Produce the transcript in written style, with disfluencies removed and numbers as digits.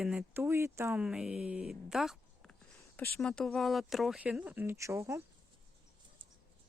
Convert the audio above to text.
Туї там і дах пошматувала трохи, ну нічого.